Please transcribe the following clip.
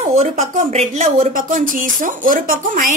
ஒரு பக்கம் பிரெட்ல ஒரு பக்கம் சீஸும் ஒரு பக்கம்.